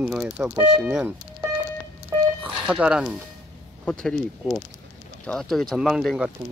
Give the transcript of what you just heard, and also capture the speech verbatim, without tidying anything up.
로에서 보시면 커다란 호텔이 있고 저쪽에 전망대 같은.